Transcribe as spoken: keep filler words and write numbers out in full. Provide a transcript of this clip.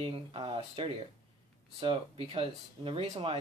Being uh, sturdier. So, because, and the reason why